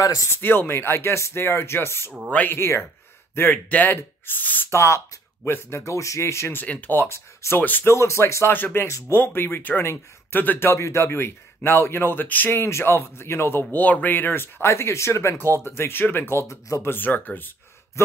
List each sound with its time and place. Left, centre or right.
0.0 s speech: left
0.3 s speech: left
4.6 s speech: left
6.6 s speech: left
8.5 s speech: left
16.8 s speech: left
18.0 s speech: left